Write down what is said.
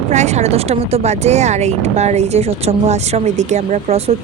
প্রায় 10:30 মতো বাজে। আর এইবার এই যে সৎসঙ্গ আশ্রম, এদিকে আমরা ক্রস।